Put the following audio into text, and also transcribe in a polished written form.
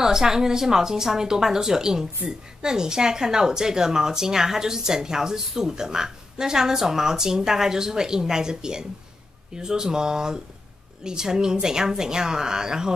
像因为那些毛巾上面多半都是有印字，那你现在看到我这个毛巾啊，它就是整条是素的嘛。那像那种毛巾，大概就是会印在这边，比如说什么李成明怎样怎样啦，然后。